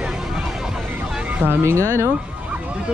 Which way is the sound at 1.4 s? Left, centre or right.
Right.